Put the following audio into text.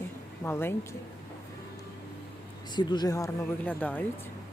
Маленькі. Всі дуже гарно виглядають.